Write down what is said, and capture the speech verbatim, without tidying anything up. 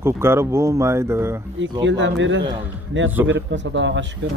Ko'pkari bo'lmaydi. Ikki yildan beri niyat qilib beribmiz, Xudoga shukur.